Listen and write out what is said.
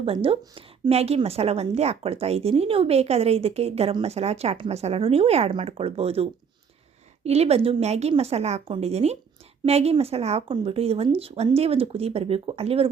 ಬಂದು ಮ್ಯಾಗಿ ಮಸಾಲ ಒಂದೇ ಹಾಕ್ಕೊಳ್ತಾ ಇದ್ದೀನಿ. ನೀವು ಬೇಕಾದರೆ ಇದಕ್ಕೆ ಗರಂ ಮಸಾಲ, ಚಾಟ್ ಮಸಾಲನೂ ನೀವು ಆ್ಯಡ್ ಮಾಡ್ಕೊಳ್ಬೋದು. ಇಲ್ಲಿ ಬಂದು ಮ್ಯಾಗಿ ಮಸಾಲ ಹಾಕ್ಕೊಂಡಿದ್ದೀನಿ. ಮ್ಯಾಗಿ ಮಸಾಲ ಹಾಕ್ಕೊಂಡ್ಬಿಟ್ಟು ಇದು ಒಂದೇ ಒಂದು ಕುದಿ ಬರಬೇಕು, ಅಲ್ಲಿವರೆಗೂ.